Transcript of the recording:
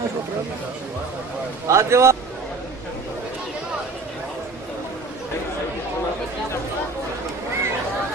Hadi.